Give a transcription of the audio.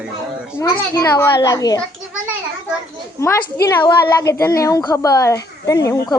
મસ્તીના વાર લાગે, મસ્તીના વાર લાગે. તને હું ખબર, તને હું ખબર.